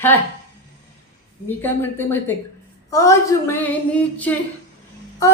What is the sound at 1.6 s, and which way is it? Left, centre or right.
Music, centre.